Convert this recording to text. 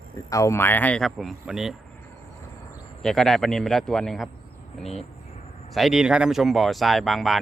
เอาหมายให้ครับผมวันนี้ แกก็ได้ปลานิลไปแล้วตัวหนึ่งครับวันนี้ ใสดีนะครับท่านผู้ชมบ่อทรายบางบาน